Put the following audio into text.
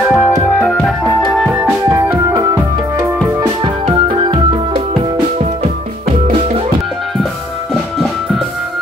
(no speech)